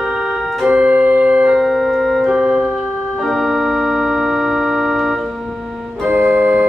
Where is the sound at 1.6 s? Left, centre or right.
Centre.